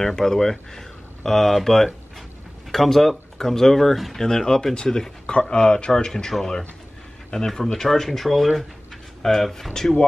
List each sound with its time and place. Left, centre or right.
0.0 s speech: centre
7.4 s speech: centre